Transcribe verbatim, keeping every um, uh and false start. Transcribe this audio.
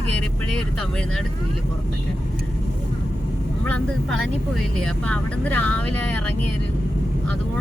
കയറിയപ്പോഴേ ഒരു തമിഴ്നാട് ഫീല് പുറത്തൊക്കെ. നമ്മളന്ന് പളനി പോയില്ലേ, അപ്പൊ അവിടെ നിന്ന് രാവിലെ ഇറങ്ങിയൊരു അതുപോലെ.